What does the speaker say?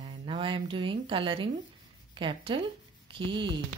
Now I am doing coloring capital K.